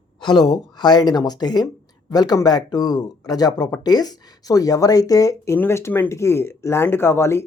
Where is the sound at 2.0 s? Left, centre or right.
Left.